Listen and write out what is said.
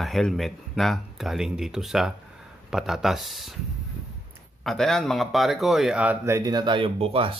Helmet na galing dito sa patatas. At ayan mga pare ko, at ready na tayo bukas.